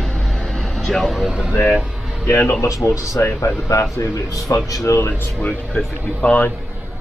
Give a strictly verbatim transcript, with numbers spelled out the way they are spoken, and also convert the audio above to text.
Gel over there. Yeah, not much more to say about the bathroom. It's functional, it's worked perfectly fine.